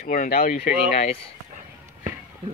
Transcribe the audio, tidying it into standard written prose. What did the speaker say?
Worm, that would be pretty nice.